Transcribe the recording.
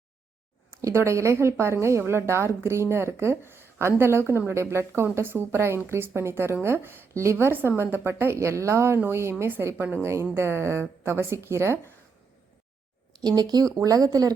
இதோட இலைகள் பாருங்கள், எவ்வளோ டார்க் க்ரீனாக இருக்குது. அந்த அளவுக்கு நம்மளுடைய பிளட் கவுண்ட்டை சூப்பராக இன்க்ரீஸ் பண்ணி தருங்க. லிவர் சம்மந்தப்பட்ட எல்லா நோயையுமே சரி பண்ணுங்க இந்த தவசிக்கீரை. இன்னைக்கு உலகத்தில்.